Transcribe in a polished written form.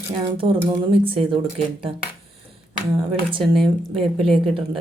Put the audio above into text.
ഞാൻ തുറന്നൊന്ന് മിക്സ് ചെയ്ത് കൊടുക്കുകയാണ് കേട്ടോ. വെളിച്ചെണ്ണയും വേപ്പിലയൊക്കെ ഇട്ടിട്ടുണ്ട്.